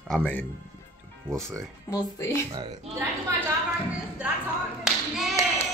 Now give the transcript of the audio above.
I mean, we'll see. We'll see. All right. Did I do my job right, miss? Did I talk? Yes.